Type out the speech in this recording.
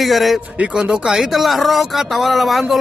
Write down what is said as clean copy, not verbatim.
Y cuando caíste en la roca, estaba lavando.